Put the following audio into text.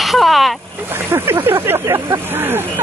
Hi.